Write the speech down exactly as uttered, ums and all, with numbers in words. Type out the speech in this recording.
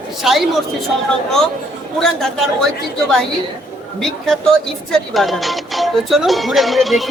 শাহী মসজিদ সংলগ্ন পুরান ঢাকার ঐতিহ্যবাহী বিখ্যাত ইফতারি বাজারে। তো চলুন ঘুরে ঘুরে দেখি।